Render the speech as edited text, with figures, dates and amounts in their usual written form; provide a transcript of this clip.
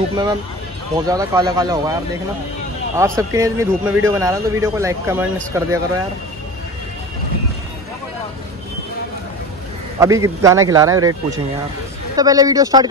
धूप में मैं बहुत ज़्यादा काला काला होगा यार, देखना। आप सबके लिए इतनी धूप में वीडियो बना रहा हूँ तो वीडियो को लाइक कमेंट्स कर दिया करो यार। अभी दाना खिला रहे हैं, रेट पूछेंगे यार। सबसे पहले वीडियो स्टार्ट।